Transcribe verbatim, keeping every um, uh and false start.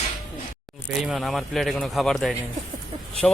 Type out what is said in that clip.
বেইমান আমার প্লেটে কোনো খাবার দেয়নি। সবাই।